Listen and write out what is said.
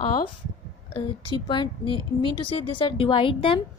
Of 3 point, mean to say this are divide them.